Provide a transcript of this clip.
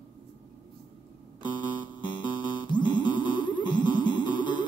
(no speech)